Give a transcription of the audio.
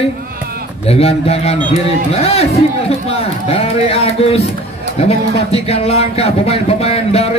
Dengan tangan kiri flashing lemah dari Agus, namun mematikan langkah pemain-pemain dari.